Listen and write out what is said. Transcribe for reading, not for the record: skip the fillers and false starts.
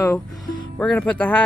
So we're gonna put the